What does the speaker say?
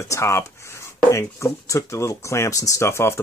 The top and took the little clamps and stuff off the